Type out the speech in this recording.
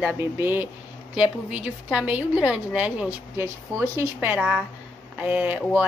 Da bebê, que é pro vídeo ficar meio grande, né, gente? Porque se fosse esperar o